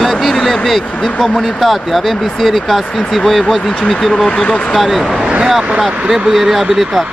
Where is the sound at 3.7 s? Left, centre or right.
Centre.